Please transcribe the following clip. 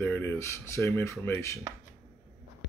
There it is, same information.